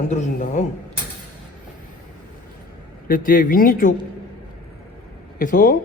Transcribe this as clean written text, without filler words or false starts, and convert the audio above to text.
만들어준 다음 레드의 윗니 쪽에서.